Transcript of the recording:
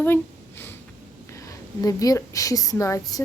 Набір 16.